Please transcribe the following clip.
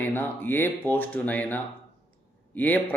ఏ పోస్టునైనా ఏ.